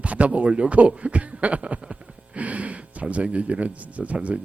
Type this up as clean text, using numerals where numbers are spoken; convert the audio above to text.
받아 먹으려고. 잘생기기는 진짜 잘생기.